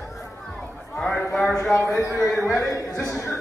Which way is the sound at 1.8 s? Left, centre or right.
Left.